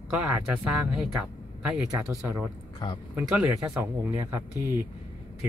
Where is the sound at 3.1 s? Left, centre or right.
Centre.